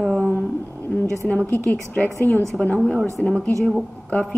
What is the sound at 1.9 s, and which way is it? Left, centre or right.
Speech, left.